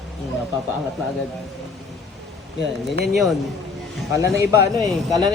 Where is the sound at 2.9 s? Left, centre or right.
Right.